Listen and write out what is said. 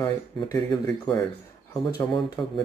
material required, how much amount of